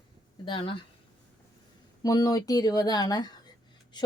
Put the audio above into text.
ഇതാണ് 320 ആണ്.